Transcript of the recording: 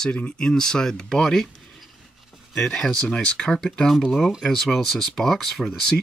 Sitting inside the body, it has a nice carpet down below, as well as this box for the seat.